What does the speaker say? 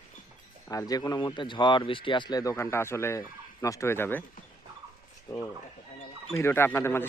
আর যে কোনো মুহূর্তে ঝড় বৃষ্টি আসলে দোকানটা আসলে নষ্ট হয়ে যাবে। তো ভিডিওটা আপনাদের মাঝে।